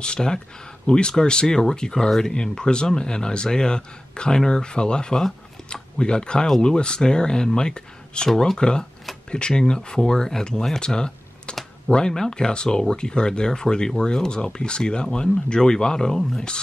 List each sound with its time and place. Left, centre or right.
0.0 s speech: centre